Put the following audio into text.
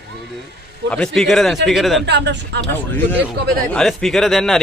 আপনি স্পিকারে দেন, স্পিকারে দেন। আমরা শুনবো ডেট কবে দেয়। আরে স্পিকারে দেন না।